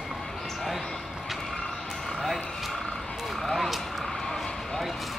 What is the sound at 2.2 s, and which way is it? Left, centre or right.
Vehicle, centre.